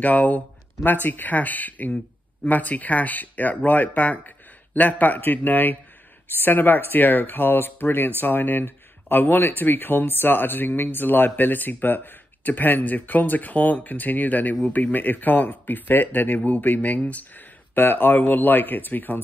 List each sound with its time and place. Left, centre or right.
0.0 s speech: left